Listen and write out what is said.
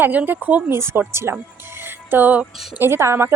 একজনকে খুব মিস করছিলাম। তো এই যে তার আমাকে।